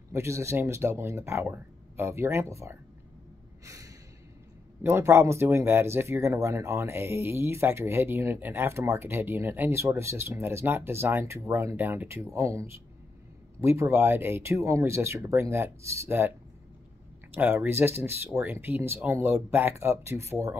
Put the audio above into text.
which is the same as doubling the power of your amplifier. The only problem with doing that is if you're going to run it on a factory head unit, an aftermarket head unit, any sort of system that is not designed to run down to 2 ohms, we provide a 2 ohm resistor to bring that resistance or impedance ohm load back up to 4